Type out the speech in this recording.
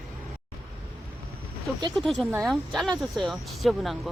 좀 깨끗해졌나요? 잘라줬어요. 지저분한 거.